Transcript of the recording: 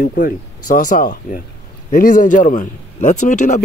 Ukweli. Sawa sawa. Yeah. Ladies and gentlemen, let's meet in a